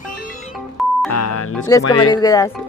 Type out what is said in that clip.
And Luz Luz Comanit with us.